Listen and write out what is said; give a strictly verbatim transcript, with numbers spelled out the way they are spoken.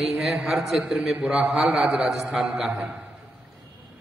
नहीं है, हर क्षेत्र में बुरा हाल आज राजस्थान का है।